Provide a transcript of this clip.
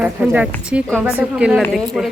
এখন যাচ্ছি কংসের কেল্লা দেখতে।